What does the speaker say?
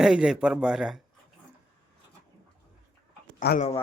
થઈ જાય પરબારા. હાલો.